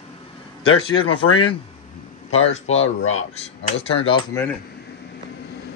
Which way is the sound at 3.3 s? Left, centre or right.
Left.